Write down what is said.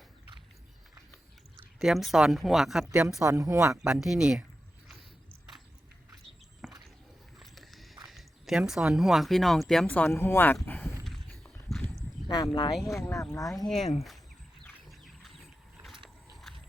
เตรียมสอนฮวกครับ เตรียมสอนฮวกบัดทีนี้ เตรียมสอนฮวกพี่น้อง เตรียมสอนฮวก น้ำหลายแฮง น้ำหลายแฮง